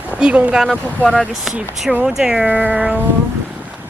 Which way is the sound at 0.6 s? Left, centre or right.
Centre.